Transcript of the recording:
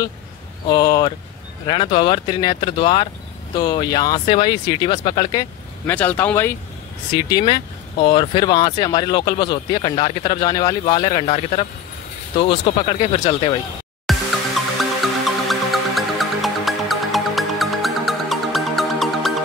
और रणथंभौर त्रिनेत्र द्वार। तो यहाँ से भाई सिटी बस पकड़ के मैं चलता हूँ भाई सिटी में, और फिर वहाँ से हमारी लोकल बस होती है खंडार की तरफ जाने वाली, बालेर खंडार की तरफ, तो उसको पकड़ के फिर चलते भाई।